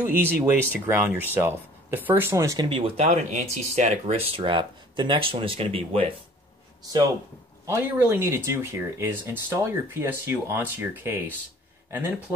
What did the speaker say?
Two easy ways to ground yourself. The first one is going to be without an antistatic wrist strap. The next one is going to be with. So all you really need to do here is install your PSU onto your case and then plug